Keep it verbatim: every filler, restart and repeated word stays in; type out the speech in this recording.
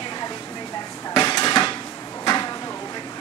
Having to move back stuff.